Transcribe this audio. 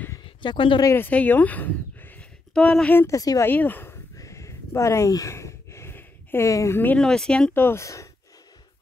Ya cuando regresé yo, toda la gente se iba ido. Para en 1900.